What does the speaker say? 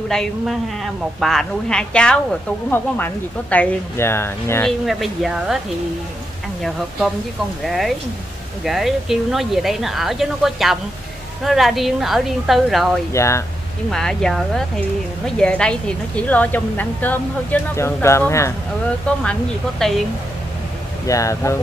Đây một bà nuôi hai cháu rồi tôi cũng không có mạnh gì có tiền. Dạ, nhà. Nhưng mà bây giờ thì ăn nhờ hộp cơm với con rể. Con rể kêu nó về đây nó ở chứ nó có chồng, nó ra riêng, nó ở riêng tư rồi. Dạ. Nhưng mà giờ thì nó về đây thì nó chỉ lo cho mình ăn cơm thôi chứ nó cũng đâu có mặn gì có tiền. Dạ, thương.